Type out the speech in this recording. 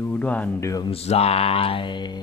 Đoạn đường dài.